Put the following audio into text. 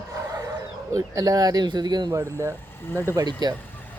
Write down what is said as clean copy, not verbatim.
അല്ലാതെ ആരെയും വിശ്വസിക്കാനൊന്നും പാടില്ല. എന്നിട്ട് പഠിക്കുക.